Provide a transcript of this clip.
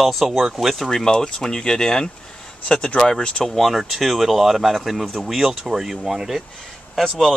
Also work with the remotes when you get in. Set the drivers to 1 or 2, it'll automatically move the wheel to where you wanted it, as well.